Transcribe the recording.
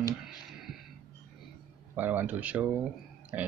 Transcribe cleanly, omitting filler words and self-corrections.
What I want to show.